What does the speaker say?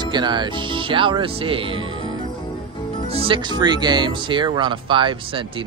Gonna shout us in. 6 free games here. We're on a 5-cent.